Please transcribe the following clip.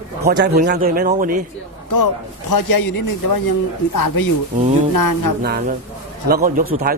พอใจผลงานตัวเองไหมน้องวันนี้ ก็พอใจอยู่นิดนึงแต่ว่ายังอึดอัดไปอยู่หยุดนานครับ หยุดนานแล้วก็ยกสุดท้าย